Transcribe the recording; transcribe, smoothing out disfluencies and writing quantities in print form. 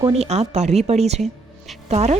લોકોની આંખ કાઢવી પડી છે? કારણ.